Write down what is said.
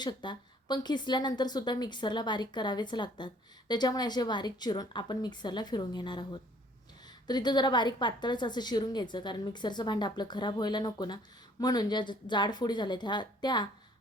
शकता, पण खिसल्यानंतर सुद्धा मिक्सरला बारीक करावेच लागतात, त्याच्यामुळे असे बारीक चिरून आपण मिक्सरला फिरवून घेणार आहोत. तर इथं जरा बारीक पातळच असं चिरून घ्यायचं, कारण मिक्सरचं भांडं आपलं खराब व्हायला नको ना, म्हणून ज्या जाड फोडी झाल्या त्या.